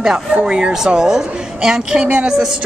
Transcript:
About 4 years old, and came in as a